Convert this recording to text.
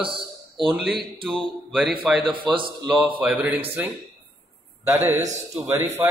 Only to verify the first law of vibrating string, that is to verify.